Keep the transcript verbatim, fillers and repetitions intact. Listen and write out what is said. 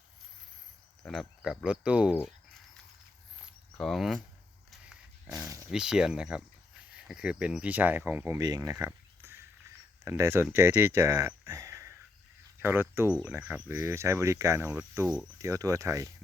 สำหรับกับรถตู้ ของ อาวิเชียนนะครับ ก็คือเป็นพี่ชายของผมเองนะครับ ท่านใดสนใจที่จะ เช่ารถตู้นะครับ หรือใช้บริการของรถตู้เที่ยวทั่วไทย